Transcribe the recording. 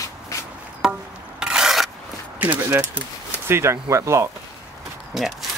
Can a bit of this, because see, Dang, wet block. Yeah.